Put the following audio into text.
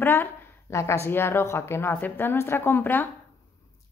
La casilla roja que no acepta nuestra compra.